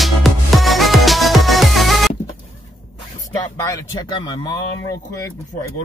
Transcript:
Stop by to check on my mom real quick before I go.